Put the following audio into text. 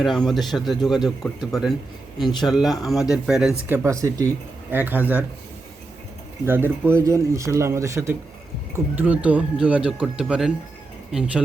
আমাদের সাথে যোগাযোগ করতে পারেন। ইনশাল্লাহ আমাদের প্যারেন্টস ক্যাপাসিটি 1000। যাদের প্রয়োজন ইনশাল্লাহ আমাদের সাথে খুব দ্রুত যোগাযোগ করতে পারেন ইনশাল্লাহ।